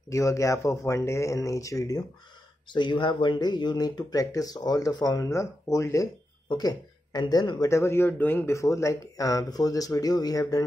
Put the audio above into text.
give a gap of one day in each video. So you have one day, you need to practice all the formula whole day. Okay, and then whatever you are doing before, like before this video we have done